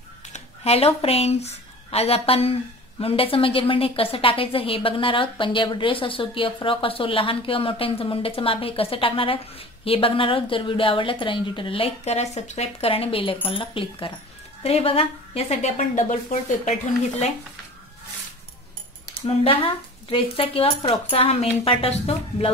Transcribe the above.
Hello friends, आज आपण मुंड्याचं measurement हे कसं टाकायचं हे बघणार आहोत. पंजाबी ड्रेस असो किंवा फ्रॉक असो, लहान किंवा मोठ्यांचं मुंड्याचं माप हे कसं टाकणार आहोत हे बघणार आहोत. जर व्हिडिओ आवडला तर ट्युटोरियल लाईक करा, सबस्क्राईब करा आणि बेल आयकॉनला क्लिक करा. तर हे बघा, यासाठी आपण double fold paper ठेवून घेतलाय. मुंडा हा ड्रेसचा किंवा फ्रॉकचा हा मेन पार्ट असतो. ब्लाऊज.